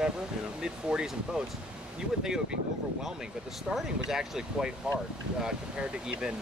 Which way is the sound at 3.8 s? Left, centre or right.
Centre.